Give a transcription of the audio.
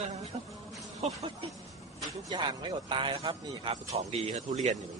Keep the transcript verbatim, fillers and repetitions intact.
มีทุกอย่างไม่อดตายนะครับ นี่ครับของดีครับทุเรียนอยู่